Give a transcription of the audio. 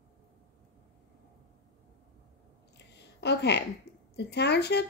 Okay, the township